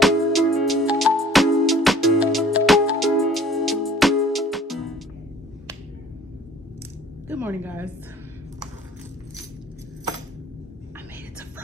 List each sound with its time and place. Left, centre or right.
0.0 s music: centre
7.2 s a woman's voice: centre